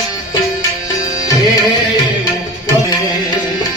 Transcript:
એવું.